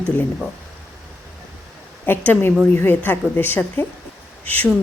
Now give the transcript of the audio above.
তুলে নেব। একটা মেমোরি হয়ে থাক ওদের সাথে।